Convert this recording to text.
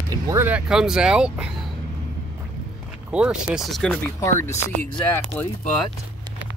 And where that comes out, of course, this is going to be hard to see exactly, but